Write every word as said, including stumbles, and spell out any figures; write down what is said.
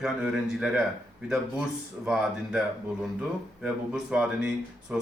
Öğrencilere bir de burs vaadinde bulundu ve bu burs vaadini.